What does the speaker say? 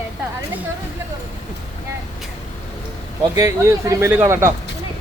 Okay, ഇനി സിനിമയിൽ കാണാം കേട്ടോ.